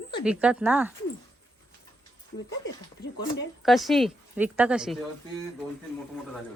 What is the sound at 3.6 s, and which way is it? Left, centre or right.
A woman's voice, centre.